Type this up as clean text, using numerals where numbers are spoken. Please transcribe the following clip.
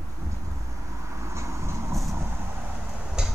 (no speech)